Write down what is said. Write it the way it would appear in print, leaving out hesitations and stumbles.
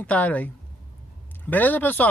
Comentário aí. Beleza, pessoal?